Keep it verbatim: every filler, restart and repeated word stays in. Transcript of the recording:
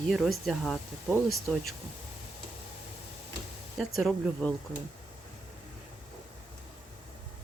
Її роздягати по листочку. Я це роблю вилкою.